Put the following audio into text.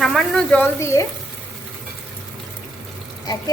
সামান্য জল দিয়ে একে।